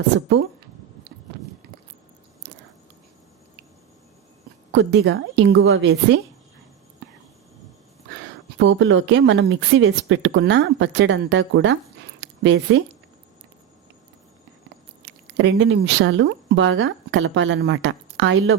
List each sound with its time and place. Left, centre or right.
0.1 s speech: right
4.7 s speech: right
8.5 s speech: right
15.0 s speech: right